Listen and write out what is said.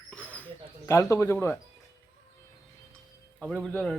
கழுத்தை பிடிச்சி விடுவேன். அப்படி பிடிச்சா.